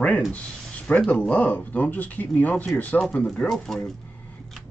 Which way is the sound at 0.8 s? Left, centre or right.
Centre.